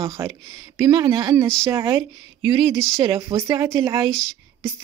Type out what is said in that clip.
آخر، بمعنى أن الشاعر يريد الشرف وسعة العيش.